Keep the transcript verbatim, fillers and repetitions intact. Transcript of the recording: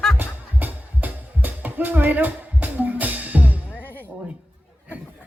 มึงหน่อยแล้ว โอ้ย